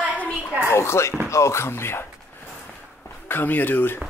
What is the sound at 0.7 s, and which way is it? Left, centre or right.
Speech, left.